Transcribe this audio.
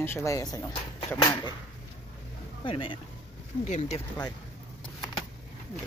Your last name to Monday. Wait a minute. I'm getting different, like.